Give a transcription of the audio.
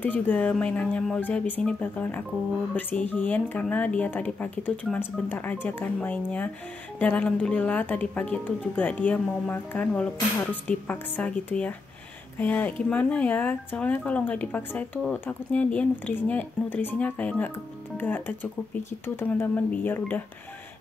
Itu juga mainannya Moza, habis ini bakalan aku bersihin karena dia tadi pagi tuh cuman sebentar aja kan mainnya. Dan alhamdulillah tadi pagi tuh juga dia mau makan walaupun harus dipaksa gitu ya. Kayak gimana ya, soalnya kalau nggak dipaksa itu takutnya dia nutrisinya kayak nggak tercukupi gitu teman-teman. Biar udah.